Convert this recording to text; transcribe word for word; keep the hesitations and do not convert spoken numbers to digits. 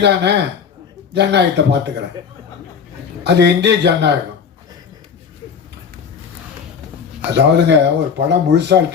தானே ஜனநாயகத்தை பார்த்துக்கிறேன். அது இந்திய ஜனநாயகம். அதாவதுங்க, ஒரு படம் முழுசா.